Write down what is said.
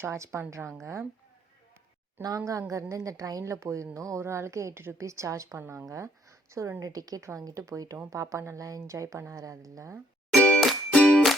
Charge பண்ணுறாங்க. நாங்கள் அங்கேருந்து இந்த ட்ரெயினில் போயிருந்தோம். ஒரு ஆளுக்கு 80 ருபீஸ் சார்ஜ் பண்ணாங்க. ஸோ ரெண்டு டிக்கெட் வாங்கிட்டு போயிட்டோம். பாப்பா நல்லா என்ஜாய் பண்ணார் அதில்.